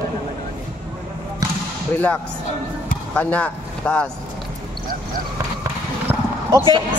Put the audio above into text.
Relax. Kana, taas. Okay.